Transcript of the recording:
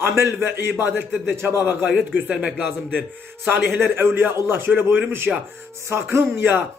Amel ve ibadetlerde çaba ve gayret göstermek lazımdır. Salihler, evliyaullah şöyle buyurmuş ya, sakın ya.